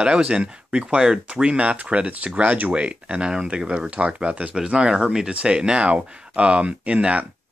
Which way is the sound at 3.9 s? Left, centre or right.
Right.